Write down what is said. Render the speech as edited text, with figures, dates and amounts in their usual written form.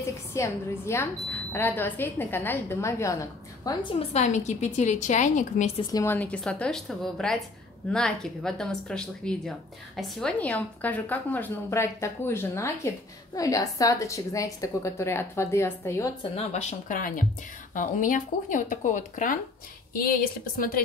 Всем, друзья! Рада вас видеть на канале Домовенок. Помните, мы с вами кипятили чайник вместе с лимонной кислотой, чтобы убрать накипь в одном из прошлых видео. А сегодня я вам покажу, как можно убрать такую же накипь, ну или осадочек, знаете, такой, который от воды остается на вашем кране. У меня в кухне вот такой вот кран, и если посмотреть